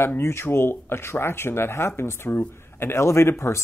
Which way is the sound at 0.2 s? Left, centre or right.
Left.